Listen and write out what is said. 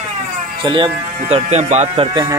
चलिए अब उतरते हैं, बात करते हैं।